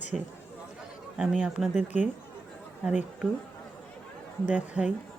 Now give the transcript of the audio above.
আমি আপনাদেরকে আর একটু দেখাই।